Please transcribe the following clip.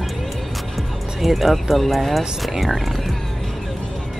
To hit up the last errand.